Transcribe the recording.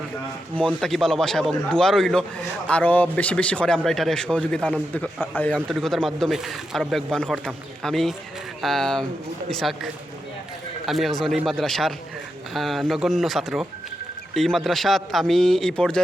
মন থাকি ভালোবাসা এবং দোয়া রইল, আরও বেশি বেশি করে আমরা এটারে সহযোগিতা আন্তরিকতার মাধ্যমে আরও বেগবান করতাম। আমি ইসাক, আমি একজন এই মাদ্রাসার নগণ্য ছাত্র। এই মাদ্রাসাত আমি এই পর্যায়ে।